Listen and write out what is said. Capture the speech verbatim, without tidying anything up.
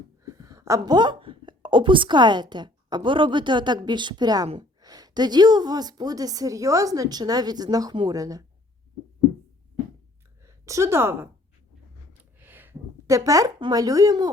Або опускаєте, або робите отак більш прямо. Тоді у вас буде серйозно чи навіть нахмурене. Чудово! Тепер малюємо.